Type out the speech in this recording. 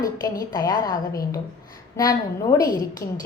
நீ தயாராக வேண்டும். நான் உன்னோடு இருக்கின்றேன்.